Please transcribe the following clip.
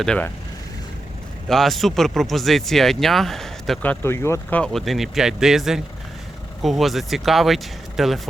ПДВ. А супер пропозиція дня, така Toyota 1,5 дизель. Кого зацікавить, телефон.